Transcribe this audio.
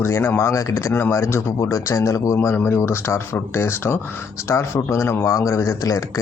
ஏன்னா மாங்காய் கிட்டத்தட்ட நம்ம அரிஞ்சு உப்பு போட்டு வச்சா எந்த அளவுக்கு வருமோ அந்த மாதிரி ஒரு ஸ்டார் ஃப்ரூட் டேஸ்ட்டும். ஸ்டார் ஃப்ரூட் வந்து நம்ம வாங்குற விதத்தில் இருக்குது.